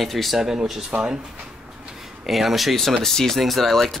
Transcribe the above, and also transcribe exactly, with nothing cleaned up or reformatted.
Three seven, which is fine. And I'm gonna show you some of the seasonings that I like to